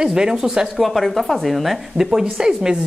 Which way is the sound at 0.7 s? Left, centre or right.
Centre.